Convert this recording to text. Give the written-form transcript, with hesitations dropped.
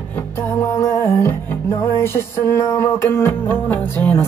당황한 너의 시선 너머 끝내 무너지는.